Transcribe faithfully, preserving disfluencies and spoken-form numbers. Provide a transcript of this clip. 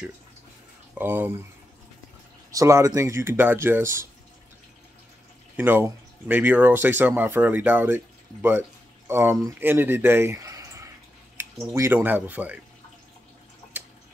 Um, it's a lot of things you can digest. You know, maybe Earl say something, I fairly doubt it. But um, end of the day, we don't have a fight.